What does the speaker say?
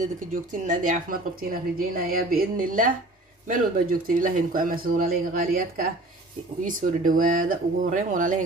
Ka joogtiin inaad caafimaad qabtiin aan rajeynayaa biidni Illaah. Meel walbaa joogtiin, Ilahay idinku amaansado. Walaalahayga qaaliyaadka ah, iisoo dhadhawaada. Ugu horeyn, walaalahayga.